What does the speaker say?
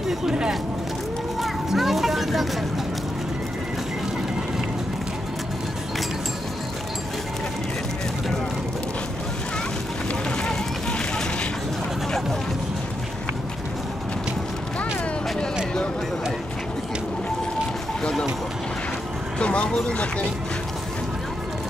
これ。ガンダムと。ちょ、マンホールに乗ってみ。